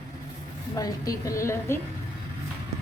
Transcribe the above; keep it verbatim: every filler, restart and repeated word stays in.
Multi colour the.